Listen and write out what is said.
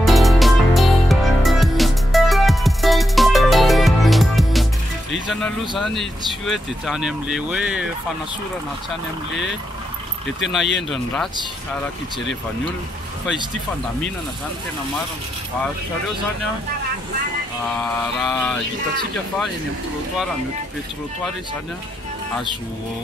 Izy zany aloha zany tsy hoe dia any amin'le hoe fanasorana, tsy any amin'le le tena endriny ratsy araka ijerevan'ny olona, fa izy ity fandaminana zany tena marina. Mpivarotra reo zany a, raha hitantsika fa eny amin'ny trottoir, mi-occuper trottoir izy zany a, azo.